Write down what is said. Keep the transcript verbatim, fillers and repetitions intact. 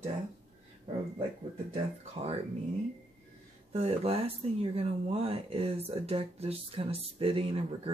Death, or like with the death card meaning, the last thing you're gonna want is a deck that's just kinda spitting and regurgitating.